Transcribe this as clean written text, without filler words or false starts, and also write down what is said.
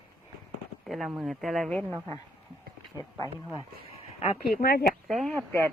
แต่ละมื้อแต่ละเว็นเนาะค่ะ เฮ็ดไปเนาะค่ะ พริกมาจากแซ่บแต่